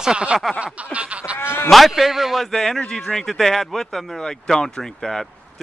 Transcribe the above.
My favorite was the energy drink that they had with them. They're like, don't drink that.